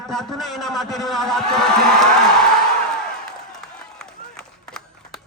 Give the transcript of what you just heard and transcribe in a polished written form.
થતું નહીં, એના માટેની આ વાત કરું છું મિત્રો.